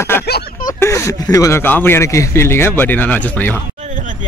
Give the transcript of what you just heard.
இது கொஞ்சம் காமெடியான ஃபீல்டிங்க, பட் என்னால் அட்ஜஸ்ட் பண்ணிக்கலாம்.